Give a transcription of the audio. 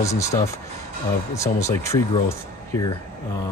And stuff. It's almost like tree growth here.